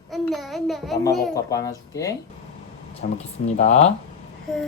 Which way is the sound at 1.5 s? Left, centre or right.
Centre.